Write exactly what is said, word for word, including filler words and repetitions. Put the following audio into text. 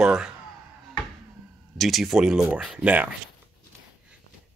G T forty lower. Now,